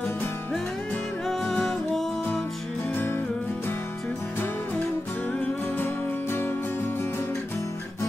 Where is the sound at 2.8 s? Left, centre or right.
Left.